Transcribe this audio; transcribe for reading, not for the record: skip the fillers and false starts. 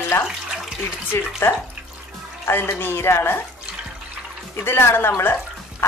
എല്ലാം ഇടിച്ചെടുത്ത് അതിന്റെ നീരാണ്. ഇതിലാണ് നമ്മൾ.